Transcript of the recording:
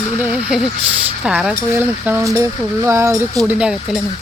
താറാക്കോഴികൾ നിൽക്കണോണ്ട് ഫുള്ളും ആ ഒരു കൂടിന്റെ അകത്തല്ലേ.